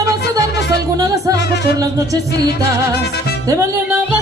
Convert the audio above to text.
Vas a darnos algún agasajo por las nochecitas. Te vale nada.